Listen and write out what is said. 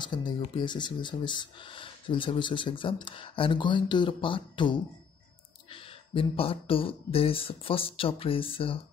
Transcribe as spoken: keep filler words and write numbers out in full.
In the U P S C Civil Service Civil Services exam. And going to the part two. In part two, there is first chapter is uh,